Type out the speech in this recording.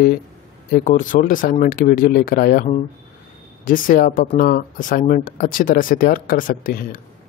एक और solved assignment की वीडियो लेकर आया हूं, जिससे आप अपना असाइनमेंट अच्छी तरह से तैयार कर सकते हैं।